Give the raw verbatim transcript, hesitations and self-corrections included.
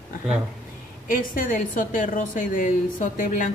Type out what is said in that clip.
Ajá. Claro. Ese del Zote rosa y del Zote blanco.